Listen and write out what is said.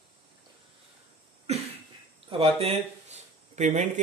अब आते हैं पेमेंट के।